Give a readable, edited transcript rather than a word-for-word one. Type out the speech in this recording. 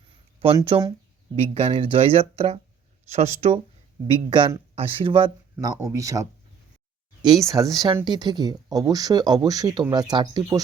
পঞ্চম, বিজ্ঞানের জয়যাত্রা। ষষ্ঠ, বিজ্ঞান আশীর্বাদ না অভিশাপ। এই সাজেশানটি থেকে অবশ্যই অবশ্যই তোমরা চারটি প্রশ্ন।